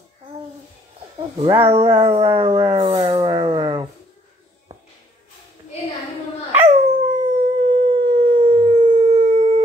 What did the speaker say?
Wow, wow, wow, wow, wow, wow.